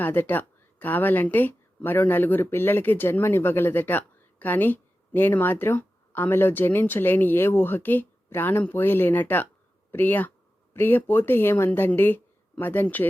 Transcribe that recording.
కాదట. కావాలంటే మరో నలుగురు పిల్లలకి జన్మనివ్వగలదట. కానీ నేను మాత్రం ఆమెలో జనించలేని ఏ ఊహకి ప్రాణం పోయలేనట. ప్రియ ప్రియ పోతే ఏమందండి? మదన్.